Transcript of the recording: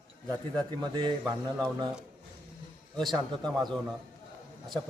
जाती जातीमध्ये भांडणं लावणं, अशांतता माजवणं अशा.